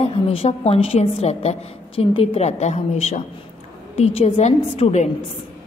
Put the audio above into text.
हमेशा कॉन्शियस रहता है, चिंतित रहता है हमेशा। Teachers and students.